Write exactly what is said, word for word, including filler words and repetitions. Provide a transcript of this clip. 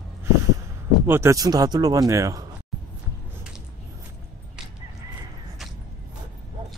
뭐 대충 다 둘러봤네요.